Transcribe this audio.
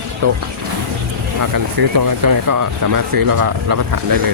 โต๊ะ พากันซื้อตรงนั้นตรงนี้ก็สามารถซื้อแล้วก็รับประทานได้เลย